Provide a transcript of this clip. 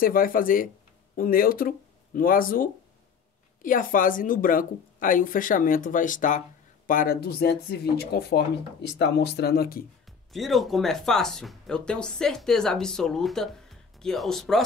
Você vai fazer o neutro no azul e a fase no branco. Aí o fechamento vai estar para 220, conforme está mostrando aqui. Viram como é fácil? Eu tenho certeza absoluta que os próximos